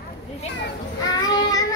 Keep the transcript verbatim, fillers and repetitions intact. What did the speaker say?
I am.